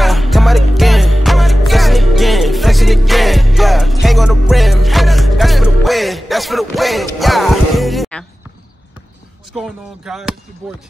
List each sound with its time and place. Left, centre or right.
0.0 s music: centre
9.5 s speech: centre